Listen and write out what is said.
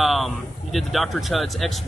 You did the Dr. Chud's X